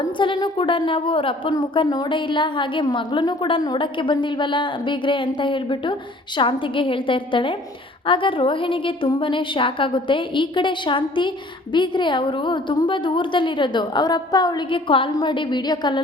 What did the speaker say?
ಒಂದ್ಸಲನೂ ಕೂಡ ನಾವು ಅವ್ರ ಅಪ್ಪನ ಮುಖ ನೋಡೇ ಇಲ್ಲ, ಹಾಗೆ ಮಗಳನ್ನೂ ಕೂಡ ನೋಡೋಕ್ಕೆ ಬಂದಿಲ್ವಲ್ಲ ಬೀಗ್ರೆ ಅಂತ ಹೇಳಿಬಿಟ್ಟು ಶಾಂತಿಗೆ ಹೇಳ್ತಾ ಇರ್ತಾಳೆ. ಆಗ ರೋಹಿಣಿಗೆ ತುಂಬಾ ಶಾಕ್ ಆಗುತ್ತೆ. ಈ ಕಡೆ ಶಾಂತಿ, ಬೀಗ್ರೆ ಅವರು ತುಂಬ ದೂರದಲ್ಲಿರೋದು, ಅವರಪ್ಪ ಅವಳಿಗೆ ಕಾಲ್ ಮಾಡಿ ವಿಡಿಯೋ ಕಾಲಲ್ಲಿ.